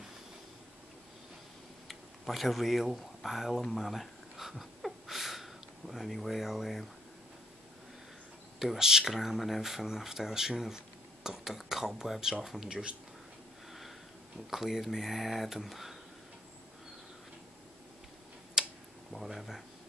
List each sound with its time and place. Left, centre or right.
1.9 s speech: centre
3.7 s a sound: centre
8.5 s speech: centre
12.6 s speech: centre
14.5 s speech: centre
18.6 s tick: centre
19.1 s speech: centre